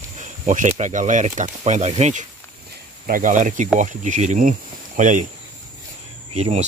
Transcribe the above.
Mostra aí pra galera que tá acompanhando a gente. Pra galera que gosta de girimum. Olha aí. Girimum.